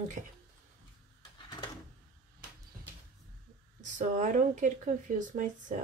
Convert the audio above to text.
Okay. So I don't get confused myself.